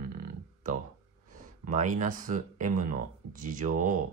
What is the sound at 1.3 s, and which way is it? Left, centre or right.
Speech, right.